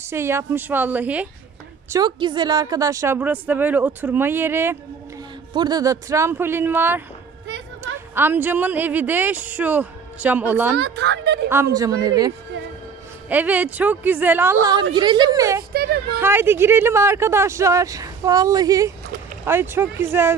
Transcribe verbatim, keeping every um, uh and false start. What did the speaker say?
Şey yapmış vallahi. Çok güzel arkadaşlar. Burası da böyle oturma yeri. Burada da trampolin var. Amcamın evi de şu cam olan. Amcamın evi. Evet, çok güzel. Allah'ım, girelim mi? Haydi girelim arkadaşlar. Vallahi. Ay, çok güzel.